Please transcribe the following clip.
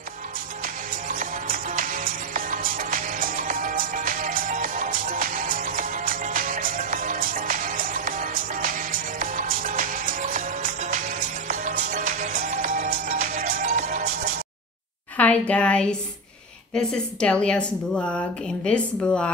Hi guys, this is Delia's vlog. In this vlog,